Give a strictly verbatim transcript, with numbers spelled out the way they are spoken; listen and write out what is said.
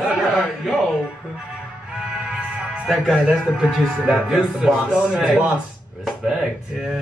Yo. That guy, that's the producer. That, that's the boss. The boss. Respect. Yeah.